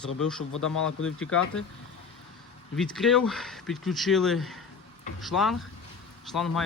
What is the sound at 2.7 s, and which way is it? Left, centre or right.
Speech, centre.